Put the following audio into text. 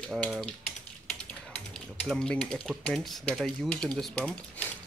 plumbing equipments that I used in this pump.